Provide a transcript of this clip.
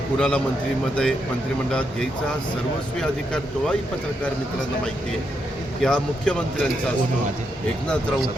कुणाला मंत्रिमंडळात घ्यायचा हा सर्वस्वी अधिकार तोही पत्रकार मित्रांना माहिती आहे की हा मुख्यमंत्र्यांचा असतो. एकनाथराव.